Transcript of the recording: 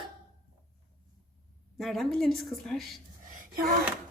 Nereden bildiniz kızlar? Ya.